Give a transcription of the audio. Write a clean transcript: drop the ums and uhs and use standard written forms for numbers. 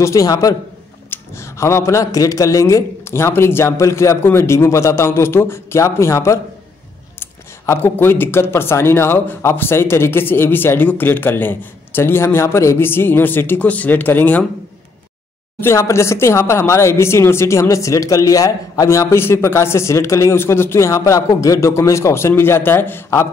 दोस्तों यहाँ पर हम अपना क्रिएट कर लेंगे। यहाँ पर एग्जाम्पल के लिए आपको मैं डेमो बताता हूँ दोस्तों कि आप यहाँ पर आपको कोई दिक्कत परेशानी ना हो, आप सही तरीके से ABCID को क्रिएट कर लें। चलिए हम यहाँ पर ABC university को सिलेक्ट करेंगे हम। तो यहाँ पर देख सकते हैं यहाँ पर हमारा ABC university हमने सिलेक्ट कर लिया है। अब यहाँ पर इसी प्रकार से सिलेक्ट कर लेंगे। उसको दोस्तों यहाँ पर आपको गेट डॉक्यूमेंट्स का ऑप्शन मिल जाता है। आप।